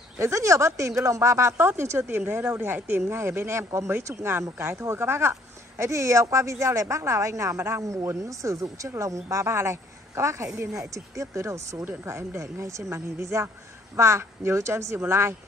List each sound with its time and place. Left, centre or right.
0.2 s speech: right
11.8 s speech: right